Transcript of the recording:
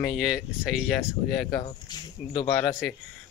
में ये सही जैसा हो जाएगा दोबारा से।